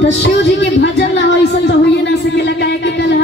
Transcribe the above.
तो शिव जी के भजन ना हो ऐसा तो होइए ना सकेला, काहे कि कल।